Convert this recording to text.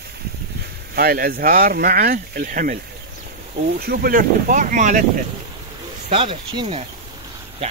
هاي الأزهار مع الحمل، وشوف الارتفاع مالتها. أستاذ احكي لنا.